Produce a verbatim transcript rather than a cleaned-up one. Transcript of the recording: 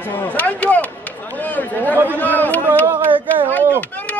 Sanjo.